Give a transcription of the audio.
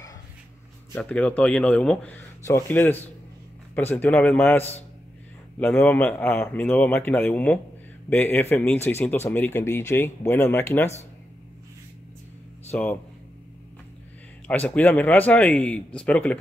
Ya te quedó todo lleno de humo. So, aquí les presenté una vez más mi nueva máquina de humo BF 1600 American DJ. Buenas máquinas. So, ahí se cuida mi raza y espero que le